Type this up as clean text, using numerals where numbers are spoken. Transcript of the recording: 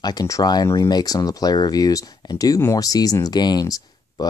I can try and remake some of the player reviews and do more seasons games.